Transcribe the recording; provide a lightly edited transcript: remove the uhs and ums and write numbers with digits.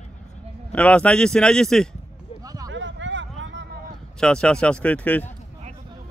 Nevaz, najdi si, najdi si. Čas, čas, čas, klid, klid.